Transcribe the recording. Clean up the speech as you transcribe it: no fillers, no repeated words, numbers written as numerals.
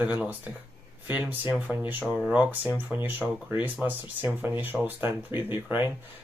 90-х. Film Symphony Show, Rock Symphony Show, Christmas Symphony Show, Stand with Ukraine.